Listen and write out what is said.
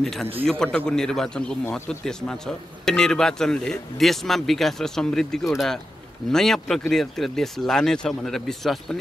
ठान्छु। यो पटकको निर्वाचनको महत्त्व त्यसमा छ। निर्वाचनले देशमा विकास र समृद्धिको एउटा नयाँ प्रक्रियातिर देश लानेछ भनेर विश्वास पनि।